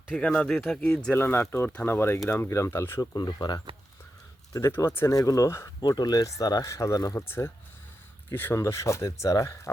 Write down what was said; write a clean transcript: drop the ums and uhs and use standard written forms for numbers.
ঠিকানা দিয়ে থাকি জেলা নাটোর, থানা বড়াইগ্রাম, গ্রাম তালসু, কুন্ডুপাড়া। তো দেখতে পাচ্ছেন এগুলো পটলের চারা সাজানো হচ্ছে, কি সুন্দর সতেজ চারা।